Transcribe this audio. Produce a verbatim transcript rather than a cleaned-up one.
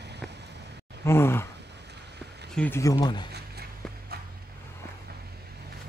음, 길이 되게 험하네.